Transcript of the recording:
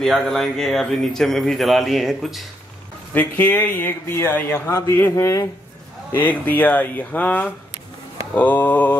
दिया जलाएंगे। अभी नीचे में भी जला लिए हैं कुछ। देखिए एक दिया यहाँ दिए हैं, एक दिया यहाँ और।